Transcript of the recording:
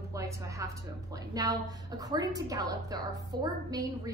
Employee to a have to employee. Now, according to Gallup, there are four main